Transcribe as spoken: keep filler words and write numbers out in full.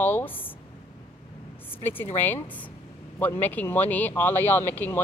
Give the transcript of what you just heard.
House, splitting rent, but making money. All of y'all making money.